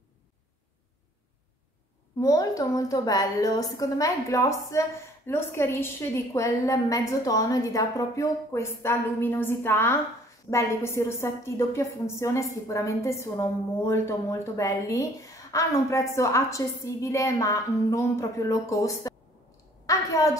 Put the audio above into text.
Molto molto bello, secondo me il gloss lo schiarisce di quel mezzo tono e gli dà proprio questa luminosità. Belli questi rossetti doppia funzione, sicuramente sono molto molto belli, hanno un prezzo accessibile ma non proprio low cost. Anche oggi